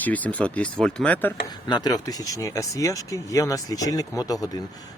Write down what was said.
800 є вольтметр, на 3000 SE є у нас лічильник мотогодин.